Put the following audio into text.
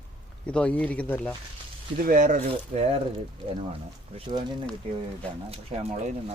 ഇതോ ഈ ഇരിക്കുന്നതല്ല? ഇത് വേറൊരു ഇനമാണ്. കൃഷിഭവനിൽ നിന്ന് കിട്ടിയ ഒരു ഇതാണ്. പക്ഷേ ആ മുളകിന്.